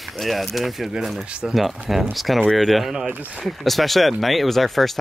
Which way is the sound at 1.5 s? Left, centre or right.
Centre.